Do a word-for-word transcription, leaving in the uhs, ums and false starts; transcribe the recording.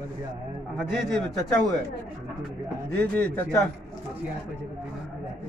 हाँ जी जी चचा हुए, जी जी चचा।